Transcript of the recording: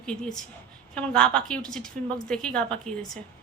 দিয়েছি, কেমন গা পাকিয়ে উঠেছে, টিফিন বক্স দেখেই গা পাকিয়ে দিয়েছে।